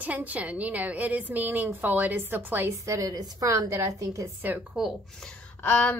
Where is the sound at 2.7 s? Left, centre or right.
Right.